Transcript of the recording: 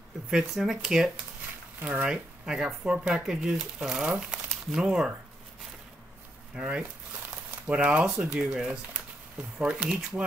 It fits in a kit. All right. I got 4 packages of Knorr. All right. What I also do is, for each one